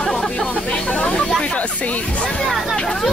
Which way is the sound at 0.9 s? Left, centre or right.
Left.